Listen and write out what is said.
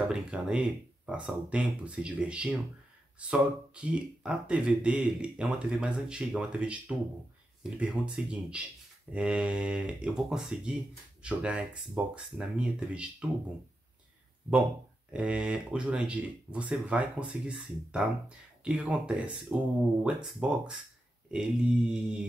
Brincando aí, passar o tempo, se divertindo. Só que a TV dele é uma TV mais antiga, é uma TV de tubo. Ele pergunta o seguinte: eu vou conseguir jogar Xbox na minha TV de tubo? Bom, o Jurandir, você vai conseguir sim, tá? O que que acontece? O Xbox, ele